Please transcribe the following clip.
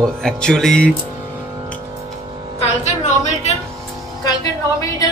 Actually কালকে 9 মিনিটের।